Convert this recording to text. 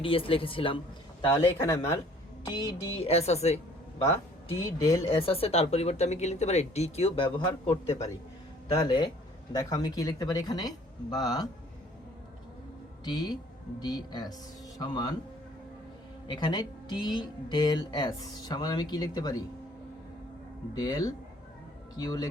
DS লিখেছিলাম। তাহলে এখানে আমার টিডিএস আছে বা টি ডেল এস আছে, তার পরিবর্তে আমি কি লিখতে পারি? ডি কিউ ব্যবহার করতে পারি। তাহলে দেখো, আমি কি লিখতে পারি এখানে? বা টি ডিএস সমান, এখানে টি ডেল এস সমান আমি কি লিখতে পারি? Del Q.